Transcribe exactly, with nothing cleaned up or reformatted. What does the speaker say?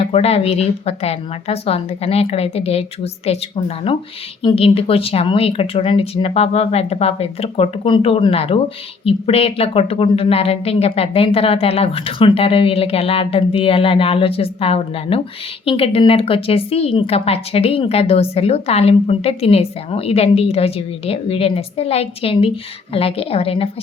కూడా అవి విరిగిపోతాయి అన్నమాట. సో అందుకనే ఇక్కడైతే డేట్ చూసి తెచ్చుకున్నాను. ఇంక ఇంటికి వచ్చాము. ఇక్కడ చూడండి, చిన్న పాప పెద్ద పాప ఇద్దరు కొట్టుకుంటూ ఉన్నారు. ఇప్పుడే ఇట్లా కొట్టుకుంటున్నారంటే ఇంకా పెద్ద అయిన తర్వాత ఎలా కొట్టుకుంటారో, వీళ్ళకి ఎలా అడ్డం తీయాలని ఆలోచిస్తూ ఉన్నాను. ఇంకా డిన్నర్కి వచ్చేసి ఇంకా పచ్చడి, ఇంకా దోశలు, తాలింపు ఉంటే తినేసాము. ఇదండి ఈరోజు వీడియో. వీడియో నచ్చితే లైక్ చేయండి. అలాగే ఎవరైనా ఫస్ట్.